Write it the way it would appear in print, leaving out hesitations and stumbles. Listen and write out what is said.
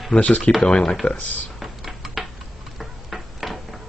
And let's just keep going like this.